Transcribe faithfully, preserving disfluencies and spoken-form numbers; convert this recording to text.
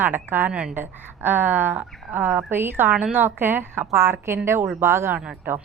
നടക്കാനുണ്ട്. അപ്പോൾ ഈ കാണുന്നതൊക്കെ പാർക്കിന്റെ ഉൾഭാഗമാണ് കേട്ടോ.